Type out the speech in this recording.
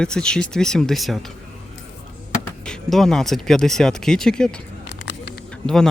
36,80. 12,50 Кітікет.